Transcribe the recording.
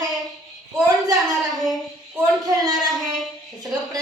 कोण जाणार आहे, कोण खेळणार आहे, हे सगळं.